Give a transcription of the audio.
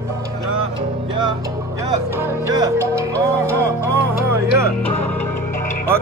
Yeah.